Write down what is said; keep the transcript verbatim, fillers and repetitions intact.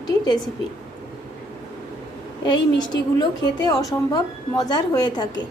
Recipe. এই মিষ্টিগুলো খেতে অসম্ভব মজার হয়ে থাকে।